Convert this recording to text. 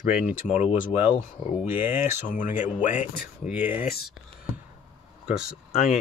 Raining tomorrow as well. Oh yes, I'm gonna get wet. Yes. Because I ain't